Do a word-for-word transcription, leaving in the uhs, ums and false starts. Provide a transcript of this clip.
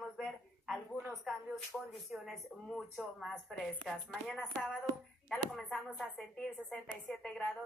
Ver algunos cambios, condiciones mucho más frescas. Mañana sábado ya lo comenzamos a sentir, sesenta y siete grados.